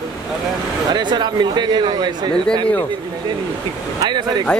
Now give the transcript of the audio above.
अरे सर आप मिलते नहीं हो वैसे। मिलते नहीं हो। आइए ना सर।